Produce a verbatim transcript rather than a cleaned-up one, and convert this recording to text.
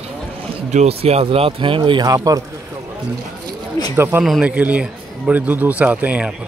जो सियाह हज़रात हैं वो यहाँ पर दफन होने के लिए बड़ी दूर दूर से आते हैं यहाँ पर।